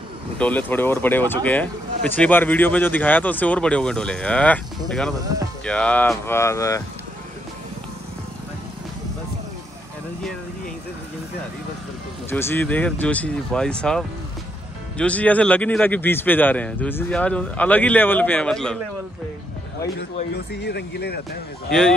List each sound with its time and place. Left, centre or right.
0.4 s speech: centre
5.1 s speech: centre
5.7 s speech: centre
12.3 s speech: centre
20.3 s speech: left
21.6 s speech: centre